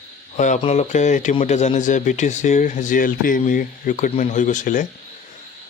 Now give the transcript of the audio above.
হয়, আপোনালোকে ইতিমধ্যে জানে যে বিটিচিৰ যি LP ME recruitment হৈ গৈছিলে।